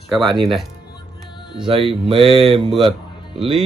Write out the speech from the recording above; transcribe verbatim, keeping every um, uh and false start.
Các bạn nhìn này, dây mềm mượt.